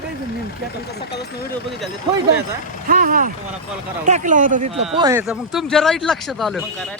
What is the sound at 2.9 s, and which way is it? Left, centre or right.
Speech, right.